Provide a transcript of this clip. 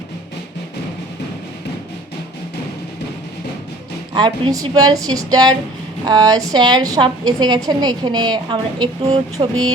আর principal, sister, sir সব এসে গেছেন। এখানে আমরা একটু ছবি।